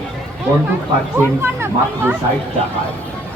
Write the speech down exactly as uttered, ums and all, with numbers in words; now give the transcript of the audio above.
বন্দুক পাচ্ছেন মাত্র ষাট টাকায়।